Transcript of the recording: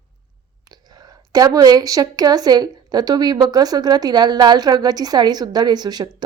त्यामुळे शक्य असेल तर तुम्ही मकर संक्रांतीला लाल रंगाची साडीसुद्धा नेसू शकता.